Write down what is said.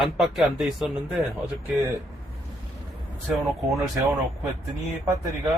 반밖에 안 돼 있었는데 어저께 세워놓고 오늘 세워놓고 했더니 배터리가.